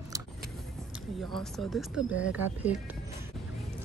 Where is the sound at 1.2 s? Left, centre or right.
Centre.